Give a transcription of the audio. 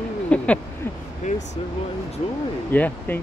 Hey, sir, well, enjoy. Yeah, thank.